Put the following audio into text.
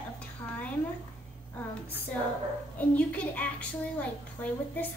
Of time. And you could actually like play with this.